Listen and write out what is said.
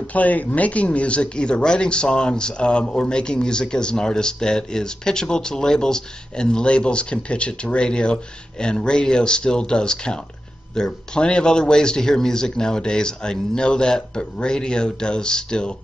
Making music, either writing songs or making music as an artist that is pitchable to labels, and labels can pitch it to radio, and radio still does count. There are plenty of other ways to hear music nowadays. I know that, but radio does still